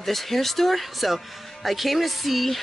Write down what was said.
This hair store. So I came to see.